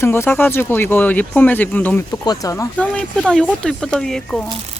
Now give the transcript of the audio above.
같은 거 사가지고 이거 리폼해서 입으면 너무 예쁠 것 같지 않아? 너무 예쁘다. 이것도 예쁘다, 위에 거.